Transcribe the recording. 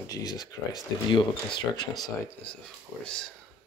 Jesus Christ, the view of a construction site is, of course.